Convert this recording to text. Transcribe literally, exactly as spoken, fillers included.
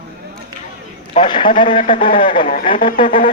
অসাধারণ একটা গোল হয়ে গেল। এর মধ্যে গোলের।